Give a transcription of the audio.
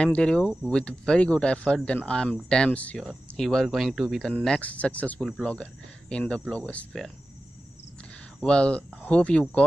दे रहे हो with very good effort, then I am damn sure you are going to be the next successful blogger in the blogosphere. Well, hope you got